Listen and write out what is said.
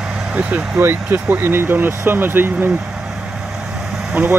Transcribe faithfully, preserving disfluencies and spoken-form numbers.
This is great, just what you need on a summer's evening on the way.